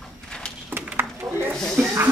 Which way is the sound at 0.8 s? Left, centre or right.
Right.